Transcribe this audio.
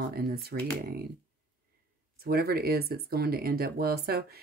In this reading. So whatever it is, it's going to end up well. So